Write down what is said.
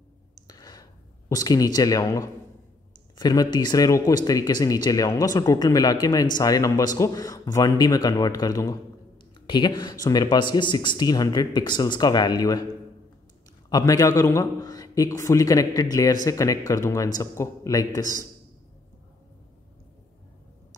उसके नीचे ले आऊँगा। फिर मैं तीसरे रो को इस तरीके से नीचे ले आऊँगा। सो टोटल मिला के मैं इन सारे नंबर्स को 1D में कन्वर्ट कर दूंगा, ठीक है। सो मेरे पास ये 1600 पिक्सल्स का वैल्यू है। अब मैं क्या करूँगा, एक fully connected layer से कनेक्ट कर दूंगा इन सबको लाइक this.